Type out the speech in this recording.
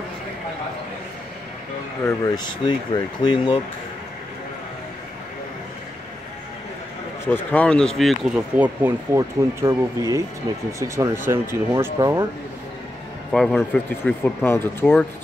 Very, very sleek, very clean look. So what's powering this vehicle is a 4.4 twin turbo V8, making 617 horsepower, 553 foot-pounds of torque.